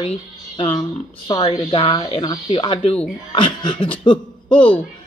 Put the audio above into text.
Sorry to God, and I feel I do.